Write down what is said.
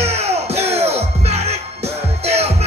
Illmatic.